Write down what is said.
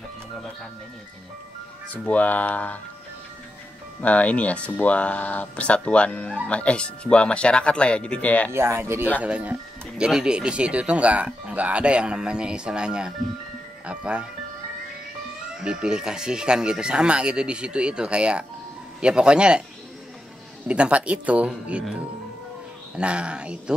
Menggambarkan ini kayaknya sebuah ini ya, sebuah persatuan sebuah masyarakat lah ya, jadi kayak Iya, jadi istilahnya. Jadi di situ tuh nggak ada yang namanya istilahnya apa dipilih kasihkan gitu, sama gitu di situ itu kayak ya pokoknya di tempat itu gitu. Nah, itu.